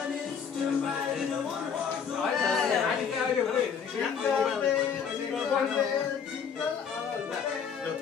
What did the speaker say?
Jingle bell, jingle bell, jingle all the way.